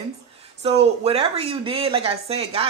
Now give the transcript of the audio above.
So whatever you did, like I said, God